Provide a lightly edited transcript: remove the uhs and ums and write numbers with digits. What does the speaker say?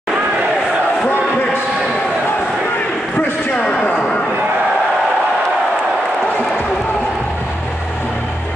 Frog picks Chris Jericho.